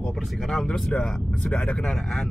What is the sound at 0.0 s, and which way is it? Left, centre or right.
Speech, centre.